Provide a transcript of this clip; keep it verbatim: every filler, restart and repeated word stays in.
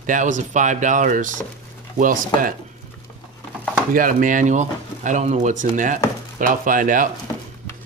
That was a five dollars well spent. We got a manual. I don't know what's in that, but I'll find out.